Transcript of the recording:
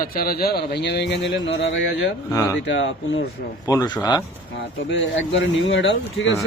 4000, আর ভেঙে ভেঙে নিলে নর 2500, মাদিটা 1500। 1500। হ্যাঁ। হ্যাঁ, তবে একবারে নিউ অ্যাডাল্ট, ঠিক আছে।